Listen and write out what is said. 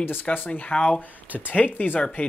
Discussing how to take these arpeggios.